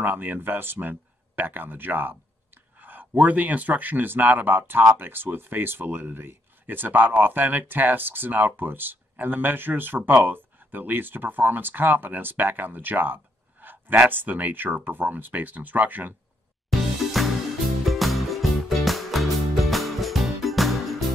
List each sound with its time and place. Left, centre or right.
0.0 s speech: right
16.8 s music: centre